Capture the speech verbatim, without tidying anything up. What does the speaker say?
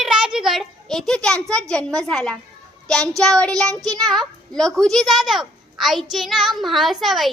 राजगड येथे त्यांचा जन्म झाला. त्यांच्या वडिलांचे नाव लखुजी जाधव, आईचे नाव म्हाळसाबाई.